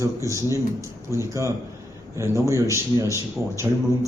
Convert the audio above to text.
교수님 보니까 너무 열심히 하시고 젊은.